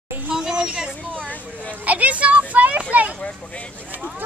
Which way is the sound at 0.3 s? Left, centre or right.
Centre.